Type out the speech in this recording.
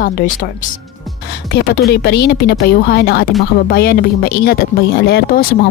Thunderstorms. Kaya patuloy pa rin na pinapayuhan ang ating mga kababayan na maging maingat at maging alerto sa mga